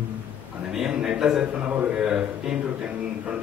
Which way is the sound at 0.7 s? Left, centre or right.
Centre.